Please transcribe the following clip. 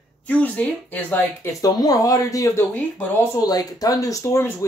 Tuesday is like, it's the more hotter day of the week, but also like thunderstorms.